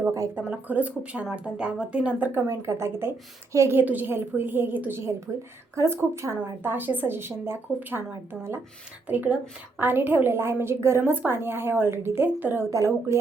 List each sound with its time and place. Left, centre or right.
0.3 s speech: right
2.5 s a woman's voice: right
3.8 s a woman's voice: right
6.6 s a woman's voice: right
12.7 s a woman's voice: right